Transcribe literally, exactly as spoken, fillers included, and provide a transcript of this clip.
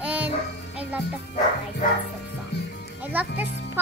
And I love the food I love so far. I love this.